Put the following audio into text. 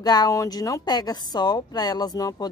Lugar onde não pega sol, para elas não